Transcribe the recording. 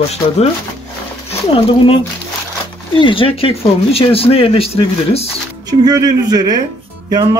Başladı. Şu anda bunu iyice kek formunun içerisine yerleştirebiliriz. Şimdi gördüğünüz üzere yanma.